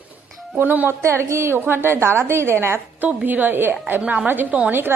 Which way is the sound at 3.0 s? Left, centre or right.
Right.